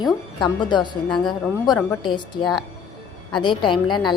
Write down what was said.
கம்பு தோசையும் தாங்க. ரொம்ப ரொம்ப டேஸ்டியாக அதே டைமில்.